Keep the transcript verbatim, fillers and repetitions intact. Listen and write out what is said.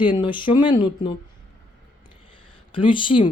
Щоминутно. Ключі.